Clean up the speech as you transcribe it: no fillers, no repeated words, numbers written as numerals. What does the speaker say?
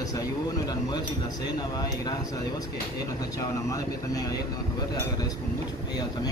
Desayuno, el almuerzo y la cena, va, y gracias a Dios que él nos ha echado la mano, yo también a él, don Roberto, le agradezco mucho. Ella también.